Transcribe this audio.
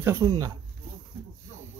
ゃすんな。